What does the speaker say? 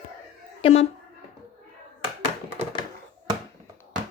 Tamam.